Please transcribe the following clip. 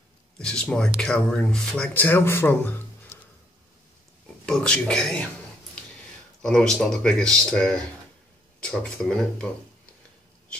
This is my Cameroon flagtail from BugzUK. I know it's not the biggest tub for the minute, but